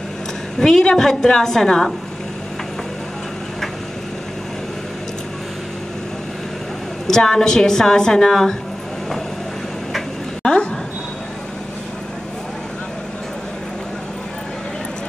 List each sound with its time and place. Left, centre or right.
0.6 s a woman's voice: centre
7.1 s a woman's voice: centre
10.4 s a sound: centre